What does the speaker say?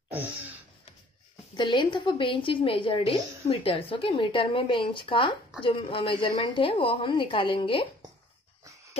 The length of a bench is measured in meters. Okay, meter में bench का जो measurement है वो हम निकालेंगे।